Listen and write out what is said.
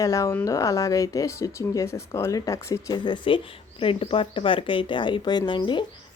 ఎలా ఉందో అలాగైతే స్టిచ్చింగ్ చేసేసుకోవాలి. టక్స్ ఇచ్చేసేసి ఫ్రంట్ పార్ట్ వరకు అయితే అయిపోయిందండి.